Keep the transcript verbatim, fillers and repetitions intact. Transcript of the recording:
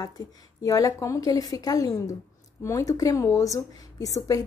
E olha como que ele fica lindo, muito cremoso e super